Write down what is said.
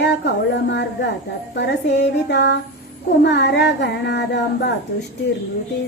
కౌలమార్గ తత్పర Savitha Kumara గణనాదాంబ తుష్టిర్మృతి.